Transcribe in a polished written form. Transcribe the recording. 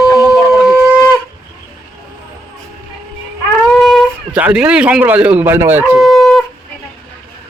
চারিদিকে দেখি শঙ্কর বাজনা বাজাচ্ছে।